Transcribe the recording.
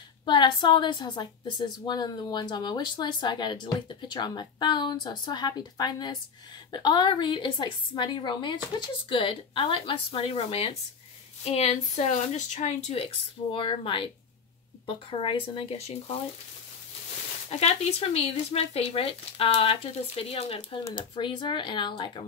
But I saw this, I was like, this is one of the ones on my wish list, so I got to delete the picture on my phone. So I was so happy to find this. But all I read is like smutty romance, which is good. I like my smutty romance. And so I'm just trying to explore my book horizon, I guess you can call it. I got these for me. These are my favorite. After this video, I'm going to put them in the freezer, and I like them.